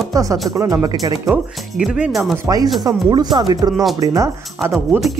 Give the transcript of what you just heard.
மொத்த சத்துக்களும் நமக்கு கிடைக்கும். இதுவே நம்ம ஸ்பைசஸை முழுசாக விட்டுருந்தோம் அப்படின்னா அதை ஒதுக்கி